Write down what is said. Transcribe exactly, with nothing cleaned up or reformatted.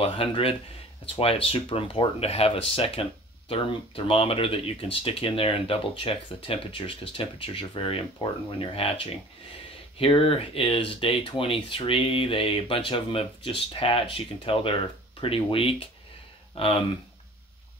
a hundred. That's why it's super important to have a second therm thermometer that you can stick in there and double check the temperatures, 'cause temperatures are very important when you're hatching. Here is day twenty-three. They, a bunch of them have just hatched. You can tell they're pretty weak. Um,